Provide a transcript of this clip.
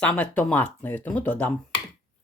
Саме томатною, тому додам.